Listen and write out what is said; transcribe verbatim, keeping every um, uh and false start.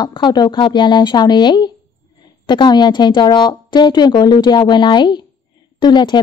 ခေါက်တုတ်ခေါက်ပြန်လမ်းလျှောက်နေတယ်။သန်းခေါင်ယံချိန်ကျတော့တဲတွင်းကိုလူတယောက်ဝင်လာတယ်။သူ့လက်ထဲ